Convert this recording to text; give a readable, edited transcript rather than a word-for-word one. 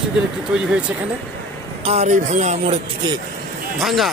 একটি তৈরি হয়েছে এখানে। আর এই ভাঙা মোড়ের থেকে ভাঙা।